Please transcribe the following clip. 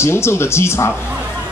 行政的稽查。